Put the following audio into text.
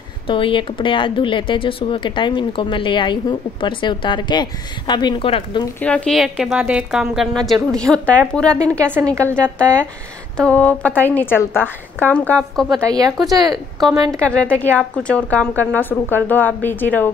तो ये कपड़े आज धुले थे जो सुबह के टाइम, इनको मैं ले आई हूँ ऊपर से उतार के, अब इनको रख दूँगी क्योंकि एक के बाद एक काम करना ज़रूरी होता है। पूरा दिन कैसे निकल जाता है तो पता ही नहीं चलता काम का, आपको पता ही है। कुछ कमेंट कर रहे थे कि आप कुछ और काम करना शुरू कर दो, आप बिजी रहो।